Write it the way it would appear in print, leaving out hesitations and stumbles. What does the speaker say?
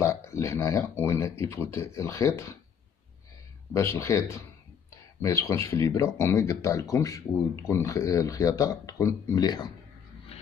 لهنايا وين يفوت الخيط باش الخيط ما يسخنش في الإبرة وما يقطع لكمش، وتكون الخياطة تكون مليحة.